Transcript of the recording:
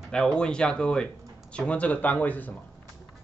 来，我问一下各位，请问这个单位是什么？